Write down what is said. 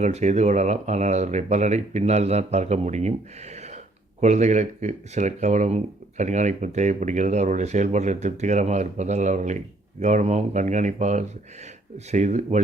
செய்து கொள்ளலாம். ஆனால் அதனுடைய பலனை பின்னால் தான் பார்க்க முடியும். குழந்தைகளுக்கு சில கவனமும் கண்காணிப்பும் தேவைப்படுகிறது. அவருடைய செயல்பாடுகள் திருப்திகரமாக இருப்பதால் அவர்களை கவனமாகவும் கண்காணிப்பாக செய்து வழி.